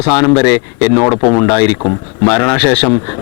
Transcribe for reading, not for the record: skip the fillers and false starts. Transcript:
അവസാനം വരെ എന്നോടൊപ്പം ഉണ്ടായിരിക്കും. മരണശേഷം.